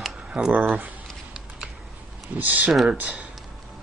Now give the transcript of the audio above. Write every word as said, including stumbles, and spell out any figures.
I will insert.